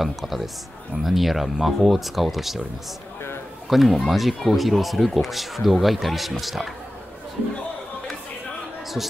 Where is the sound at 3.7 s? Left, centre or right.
Centre.